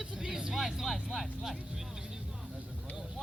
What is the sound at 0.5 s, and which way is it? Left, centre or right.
Speech, centre.